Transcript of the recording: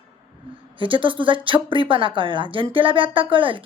ह्याच्यातच तुझा छपरीपणा कळला. जनतेला बी आता कळल.